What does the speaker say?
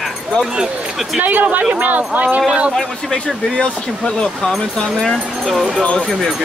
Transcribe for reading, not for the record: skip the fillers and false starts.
Now you gotta wipe your mouth. Wipe your mouth. When she makes her videos, she can put little comments on there. So, oh, it's gonna be a good.